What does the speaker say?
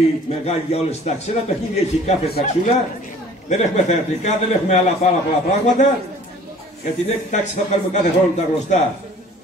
Μεγάλη για όλες τις τάξεις. Ένα παιχνίδι έχει κάθε ταξούλα. Δεν έχουμε θεατρικά, δεν έχουμε άλλα πάρα πολλά πράγματα. Για την έκτη τάξη θα βγάλουμε κάθε χρόνο τα γνωστά.